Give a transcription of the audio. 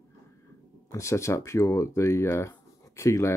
and set up the key layout.